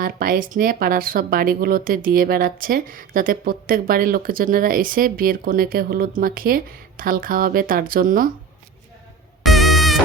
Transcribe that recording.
আর পায়েস নিয়ে পাড়ার সব বাড়িগুলোতে দিয়ে বেড়াচ্ছে, যাতে প্রত্যেক বাড়ির লোকজনেরা এসে বিয়ের কনেকে হলুদ মাখিয়ে থাল খাওয়াবে তার জন্য।